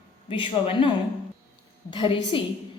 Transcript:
ವಿಶ್ವವನ್ನು ಧರಿಸಿ.